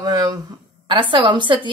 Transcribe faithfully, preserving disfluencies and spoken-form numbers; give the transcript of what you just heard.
அரச வம்சத்தையே.